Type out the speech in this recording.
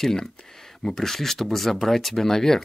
Сильным. Мы пришли, чтобы забрать тебя наверх.